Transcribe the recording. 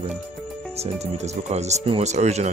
centimeters because the spring was originally